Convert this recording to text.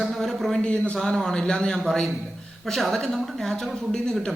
വരെ പ്രിവെൻറ്റ് ചെയ്യുന്ന സാധനമാണ്, ഇല്ലയെന്ന് ഞാൻ പറയുന്നില്ല. പക്ഷേ അതൊക്കെ നമ്മുടെ നാച്ചുറൽ ഫുഡിൽ നിന്ന് കിട്ടും.